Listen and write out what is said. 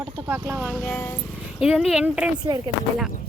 தோட்டத்தை பார்க்கலாம் வாங்க. இது வந்து என்ட்ரன்ஸில் இருக்கிறது இதெல்லாம்.